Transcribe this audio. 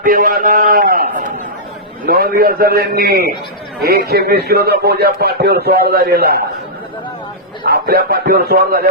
देवाना नोंद घ्या सगळ्यांनी. 120 किलोचा बोजा पाठीवर स्वार झालेला, आपल्या पाठीवर स्वार झाल्या.